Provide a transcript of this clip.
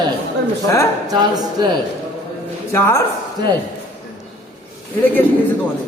হ্যাঁ? Charles Ted. Charge Ted. এটা কে শিখেছে তোমাদের?